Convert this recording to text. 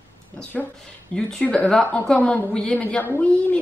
Bien sûr. YouTube va encore m'embrouiller, me dire oui, mais